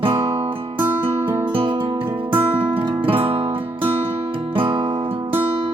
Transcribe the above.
(no speech)